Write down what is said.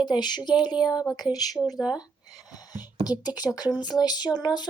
De şu geliyor. Bakın şurada. Gittikçe kırmızılaşıyor. Ondan sonra